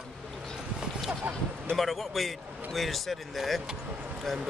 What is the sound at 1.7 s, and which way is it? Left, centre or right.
A man's voice, centre.